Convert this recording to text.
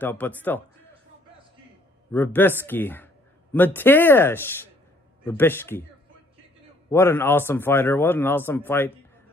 Up, but still. Rebecki. Mateusz Rebecki. What an awesome fighter. What an awesome fight.